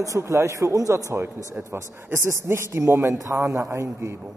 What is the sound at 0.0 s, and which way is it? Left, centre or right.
Speech, right.